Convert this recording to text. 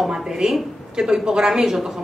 Χωματερή, και το υπογραμμίζω το